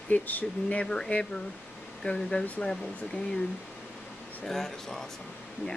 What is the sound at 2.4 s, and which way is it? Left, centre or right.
Speech, left.